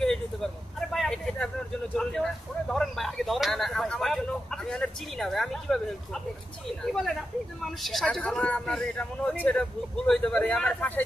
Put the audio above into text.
দিতে পারবো। আরে ভাই, এটা আপনার জন্য জরুরি না। ওরে ধরেন ভাই, আগে ধরেন। না না, আমার জন্য আমি ওনার চিনি না ভাই, আমি কিভাবে হেল্প করবো? আমি চিনি না। কি বলেন আপনি? একজন মানুষ সাহায্য করবেন। আমার এটা মনে হচ্ছে এটা ভুল হইতে পারে, আমার ফাঁসাই।